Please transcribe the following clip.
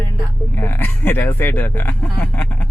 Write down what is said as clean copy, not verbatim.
രഹസ്യമായിട്ട് വെക്കാം.